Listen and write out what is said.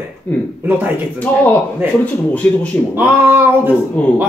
の対決みたいなのをね。それちょっともう教えてほしいもんね。ああ、本当です。うん。